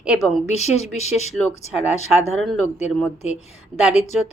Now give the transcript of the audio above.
এবং বিশেষ বিশেষ লোক ছাড়া সাধারণ লোকদের মধ্যে দারিদ্রতা।